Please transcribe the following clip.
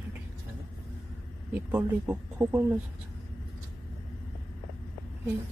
입 벌리고 코 골면서 자.